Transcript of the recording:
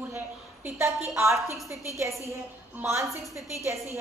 है, पिता की आर्थिक स्थिति कैसी है, मानसिक स्थिति कैसी है।